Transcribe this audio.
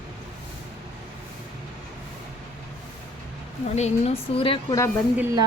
ನೋಡಿ, ಇನ್ನೂ ಸೂರ್ಯ ಕೂಡ ಬಂದಿಲ್ಲ.